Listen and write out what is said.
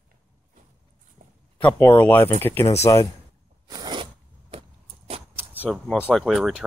Couple are alive and kicking inside. So most likely a return.